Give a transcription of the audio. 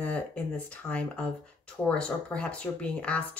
in this time of Taurus, or perhaps you're being asked